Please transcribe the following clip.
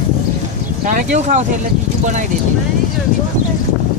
તારે કેવું ખાવું છે? એટલે ત્રીજું બનાવી દેજે.